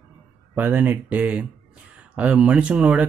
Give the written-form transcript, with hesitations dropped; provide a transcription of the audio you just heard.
18. அது மனுஷங்களோட.